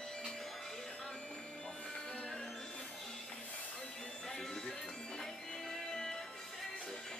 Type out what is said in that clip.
Zirvedik mi?